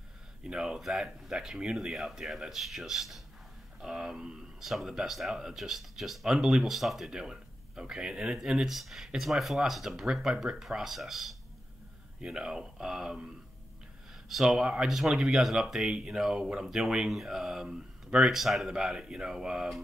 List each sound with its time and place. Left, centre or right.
0.4 s speech: centre
10.6 s speech: centre
14.3 s speech: centre